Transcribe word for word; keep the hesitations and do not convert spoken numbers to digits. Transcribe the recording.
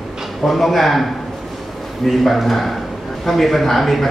ผลของงาน มีปัญหา ถ้ามีปัญหามีปัญ